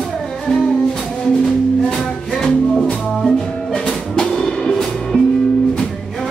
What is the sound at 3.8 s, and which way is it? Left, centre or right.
Music, left.